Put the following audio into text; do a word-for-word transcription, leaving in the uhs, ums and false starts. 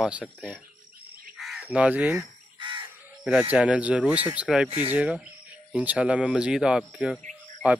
सकते हैं। तो नाज़रीन, मेरा चैनल ज़रूर सब्सक्राइब कीजिएगा। इंशाल्लाह मैं मज़ीद आपके आप।